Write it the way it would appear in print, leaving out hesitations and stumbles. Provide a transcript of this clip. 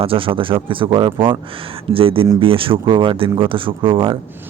বাজার সদাই সব কিছু করার পর যেদিন বিয়ে শুক্রবার দিন, গত শুক্রবার।